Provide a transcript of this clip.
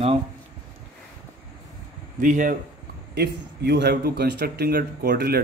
Now we have, if you have to constructing a quadrilateral.